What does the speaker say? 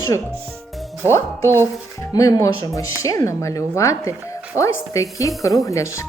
Готов. Ми можемо ще намалювати ось такі кругляшки.